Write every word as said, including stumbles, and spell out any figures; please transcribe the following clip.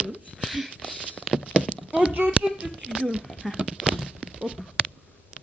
Aç aç aç aç gidiyorum. Heh. Hop.